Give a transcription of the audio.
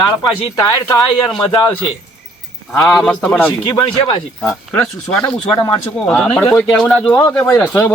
દાળ પાછી ટાયર થાય યાર, મજા આવશે. હા, મસ્ત બનાવજો. શીખી બનશે પાછી. હા. થોડા સુસવાટા બુસવાટા મારશો, કોઈ વાંધો નહીં. પણ કોઈ કહેવું ના જુઓ કે ભાઈ રસોઈ.